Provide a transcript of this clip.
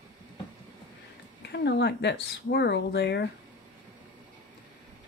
Kind of like that swirl there.